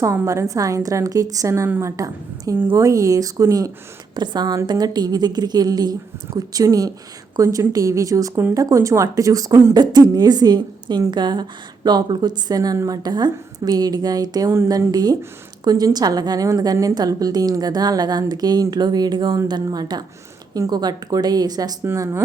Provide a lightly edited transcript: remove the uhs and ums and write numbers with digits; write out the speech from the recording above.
సోమవారం సాయంత్రానికి ఇచ్చాను అనమాట. ఇంగో వేసుకుని ప్రశాంతంగా టీవీ దగ్గరికి వెళ్ళి కూర్చుని కొంచెం టీవీ చూసుకుంటా కొంచెం అట్టు చూసుకుంటా తినేసి ఇంకా లోపలికి వచ్చేసాను అనమాట. వేడిగా అయితే ఉందండి, కొంచెం చల్లగానే ఉంది కానీ నేను తలుపులు తీయను కదా అలాగా, అందుకే ఇంట్లో వేడిగా ఉందన్నమాట. ఇంకొక అట్టు కూడా వేసేస్తున్నాను.